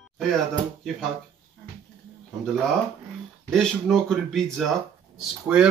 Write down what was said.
هي آدم، كيف حالك؟ الحمد لله. ليش بناكل البيتزا square؟